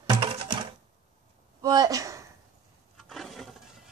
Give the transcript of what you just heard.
But.